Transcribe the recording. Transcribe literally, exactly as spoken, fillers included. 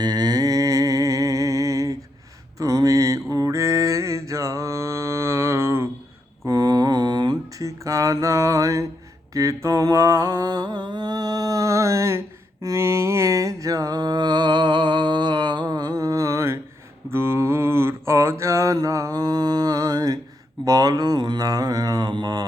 মেঘ তুমি উড়ে যাও কোন ঠিকানায়, কে তোমায় নিয়ে যায় দূর অজানায়, বলো না আমায়।